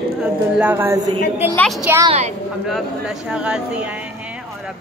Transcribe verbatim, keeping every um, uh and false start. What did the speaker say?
अब्दुल्ला गाजी। अब्दुल्ला शाह। हम लोग अब्दुल्ला शाह गाजी आए हैं और अब।